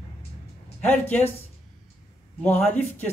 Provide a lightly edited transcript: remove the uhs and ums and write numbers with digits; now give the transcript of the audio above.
Herkes muhalif.